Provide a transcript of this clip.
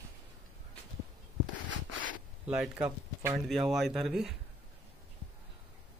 Light का point दिया हुआ इधर भी।